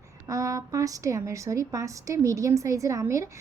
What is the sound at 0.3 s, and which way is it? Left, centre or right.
A woman's voice, right.